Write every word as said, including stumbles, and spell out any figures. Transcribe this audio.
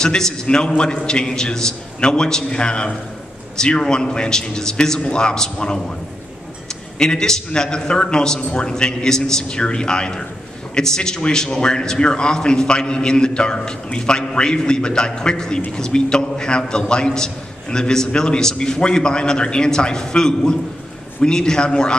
So this is know what it changes, know what you have, zero unplanned changes, visible ops one oh one. In addition to that, the third most important thing isn't security either. It's situational awareness. We are often fighting in the dark, and we fight bravely but die quickly because we don't have the light and the visibility. So before you buy another anti-foo, we need to have more